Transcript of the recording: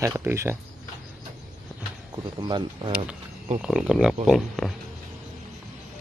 Thaij ko tw saib. Kuv tus npaj ກຳລັງປົງ.